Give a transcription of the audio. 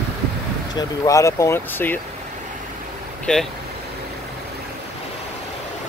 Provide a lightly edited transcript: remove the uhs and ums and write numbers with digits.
It's gonna be right up on it to see it. Okay.